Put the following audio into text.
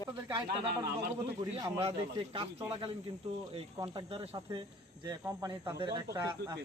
আপনাদেরকে আরেকটা ব্যাপার অবগত করি, আমরা দেখছি কাজ চলাকালীন কিন্তু এই কন্ট্রাক্টরের সাথে যে কোম্পানি তাদের একটা